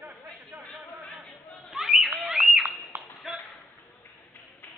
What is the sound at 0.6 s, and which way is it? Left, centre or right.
Chatter, centre.